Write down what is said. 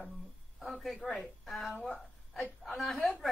Okay, great. And I heard.